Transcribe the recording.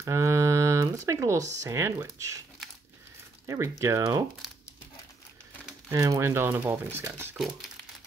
Let's make it a little sandwich. There we go. And we'll end on Evolving Skies. Cool.